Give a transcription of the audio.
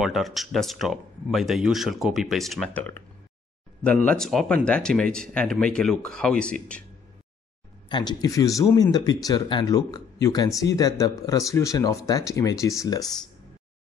Folder to desktop by the usual copy-paste method. Then let's open that image and make a look. How is it? And if you zoom in the picture and look, you can see that the resolution of that image is less.